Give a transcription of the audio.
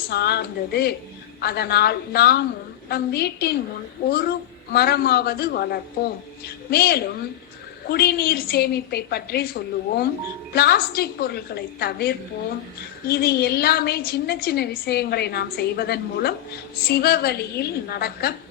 சார்ந்தது. அதனால் நாமும் நம் வீட்டின் முன் ஒரு மரமாவது வளர்ப்போம். மேலும் குடிநீர் சேமிப்பை பற்றி சொல்லுவோம். பிளாஸ்டிக் பொருட்களை தவிர்ப்போம். இது எல்லாமே சின்ன சின்ன விஷயங்களை நாம் செய்வதன் மூலம் சிவவழியில் நடக்க.